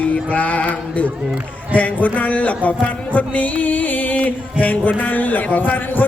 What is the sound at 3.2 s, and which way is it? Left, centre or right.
Music, left.